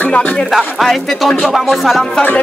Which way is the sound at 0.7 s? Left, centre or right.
Centre.